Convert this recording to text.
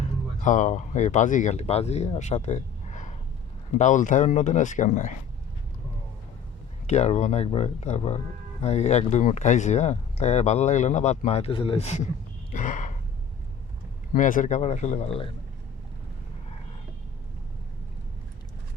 হ্যাঁ, এই বাজি গেলি বাজি আর সাথে ডাউল থাই অন্যদিন, আজকে আর নাই। কি আর বোন একবারে। তারপর এই এক দুই মুঠ খাইছি, হ্যাঁ, তাই আর ভালো লাগলো না, ভাত মাহাইতে চলে এসেছি। মেসের খাবার আসলে ভালো লাগে না।